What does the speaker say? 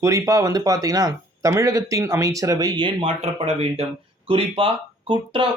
குறிப்பா வந்து பார்த்தீங்கன்னா தமிழகத்தின் அமைச்சரவை ஏன் மாற்றப்பட வேண்டும்? குறிப்பா குற்ற